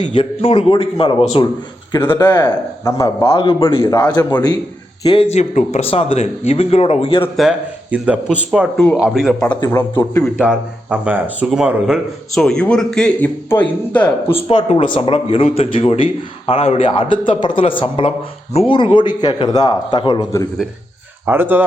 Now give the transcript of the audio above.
800 கோடிக்கு மேலே வசூல். கிட்டத்தட்ட நம்ம Baahubali Rajamouli, KGF 2 Prashanth Neel இவங்களோட உயரத்தை இந்த புஷ்பா 2 அப்படிங்கிற படத்தின் மூலம் தொட்டு விட்டார் நம்ம சுகுமார் அவர்கள். ஸோ இவருக்கு இப்போ இந்த புஷ்பா 2வில் சம்பளம் 75 கோடி. ஆனால் இவருடைய அடுத்த படத்தில் சம்பளம் 100 கோடி கேட்குறதா தகவல் வந்திருக்குது. அடுத்ததாக.